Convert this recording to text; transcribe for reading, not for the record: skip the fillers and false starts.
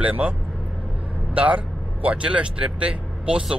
Problemă, dar cu aceleași trepte poți să